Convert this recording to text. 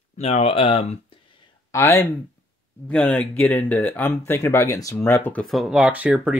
Now, I'm gonna get into, I'm thinking about getting some replica flintlocks here pretty